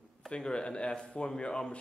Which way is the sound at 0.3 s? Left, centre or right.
Left.